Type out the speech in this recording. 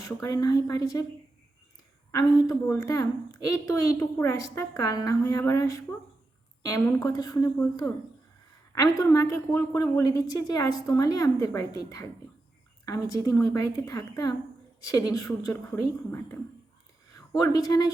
সকালে না হয় বাড়ি যাবে। আমি হয়তো বলতাম, এই তো এইটুকু রাস্তা, কাল না হয় আবার আসবো। এমন কথা শুনে বলতো, আমি তোর মাকে কোল করে বলে দিচ্ছি যে আজ তোমালি আমাদের বাড়িতেই থাকবে। আমি যেদিন ওই বাড়িতে থাকতাম সেদিন সূর্যের ঘোরেই ঘুমাতাম। ওর বিছানায়।